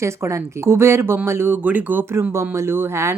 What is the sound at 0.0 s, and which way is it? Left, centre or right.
Speech, right.